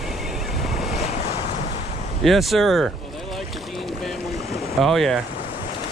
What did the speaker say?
Yes, sir. Well, they like the Dean family too. Oh, yeah.